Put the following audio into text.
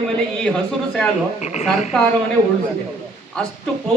ಈ ಹಸಿರು ಸ್ಯಾಲು ಸರ್ಕಾರವನ್ನೇ ಉರುಳಿಸಿದೆ. ಅಷ್ಟು.